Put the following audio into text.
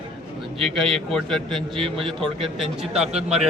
जे काही एकवटतात त्यांची, म्हणजे थोडक्यात त्यांची ताकद मर्यादित.